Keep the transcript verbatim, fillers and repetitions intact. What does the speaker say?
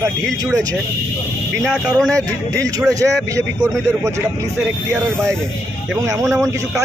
ঢিল ছুঁড়েছে, বিনা কারণে ঢিল ছুঁড়েছে বিজেপি কর্মীদের উপর, যেটা পুলিশের এখতিয়ারের বাইরে, এবং এমন এমন কিছু কাজ।